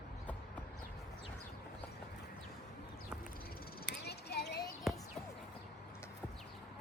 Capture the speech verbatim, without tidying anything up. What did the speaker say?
Anne, kaleye geçtin mi?